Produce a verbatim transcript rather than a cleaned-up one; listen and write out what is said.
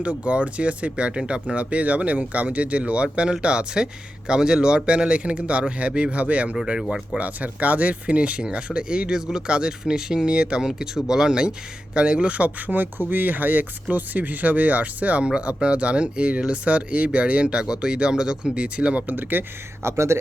কিন্তু গর্জিয়াস এই প্যাটার্নটা আপনারা পেয়ে যাবেন। এবং কামিজের যে লোয়ার প্যানেলটা আছে, কামিজের লোয়ার প্যানেল এখানে কিন্তু আরও হেভিভাবে এমব্রয়ডারি ওয়ার্ক করা আছে। আর কাজের ফিনিশিং, আসলে এই ড্রেসগুলো কাজের ফিনিশিং নিয়ে তেমন কিছু বলার নাই, কারণ এগুলো সবসময় খুবই হাই এক্সক্লুসিভ হিসাবে আসছে। আমরা আপনারা জানেন এই রেলেসার এই ভ্যারিয়েন্টটা গত ঈদে আমরা যখন দিয়েছিলাম আপনাদেরকে, আপনাদের।